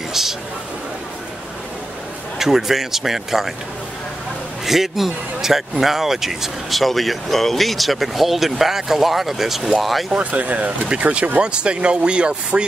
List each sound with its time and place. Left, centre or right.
0.1 s a sound: centre
2.3 s speech: centre
4.6 s speech: centre
10.3 s speech: right